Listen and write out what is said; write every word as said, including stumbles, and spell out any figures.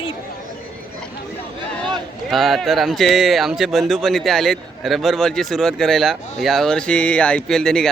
हा, तर आमचे आमचे बंधू पण इथे आलेत रबर बॉलची सुरुवात करायला. यावर्षी I P L त्यांनी.